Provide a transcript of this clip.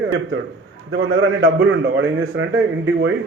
చెప్తాడు. అయితే మన దగ్గర అన్ని డబ్బులు ఉండవు. వాడు ఏం చేస్తాడంటే ఇంటికి పోయి.